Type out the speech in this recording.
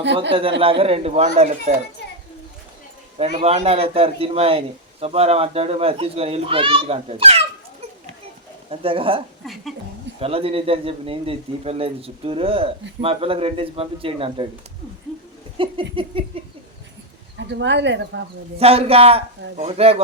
చూస్తే తినలాగా రెండు బోండాలు ఇస్తారు, రెండు బోండాలు ఇస్తారు తినమాయని. సుబ్బారావు అంటాడు, మరి తీసుకొని వెళ్ళిపోయి ఇంటికి అంటాడు. అంతేగా పిల్ల తినేది అని చెప్పి నేను తెచ్చి పిల్ల ఇది చుట్టూరు మా పిల్లకి రెండేసి పంపించేయండి అంటాడు. అటు మారలేదా పాప? సరిగా ఒకటే.